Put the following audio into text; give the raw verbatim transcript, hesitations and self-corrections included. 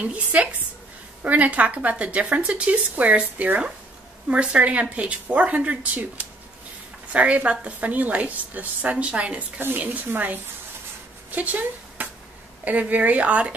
ninety-six. We're going to talk about the difference of two squares theorem. And we're starting on page four hundred two. Sorry about the funny lights. The sunshine is coming into my kitchen at a very odd